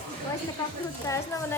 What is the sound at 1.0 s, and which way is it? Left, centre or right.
Speech, centre.